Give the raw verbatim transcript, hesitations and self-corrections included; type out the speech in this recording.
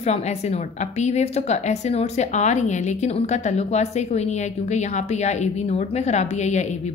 From S A node. अब P wave तो S A node से आ रही हैं, लेकिन उनका तल्लुक वास्ते ही कोई नहीं है, क्योंकि यहाँ पे या A V node में ख़राबी है या ए वी।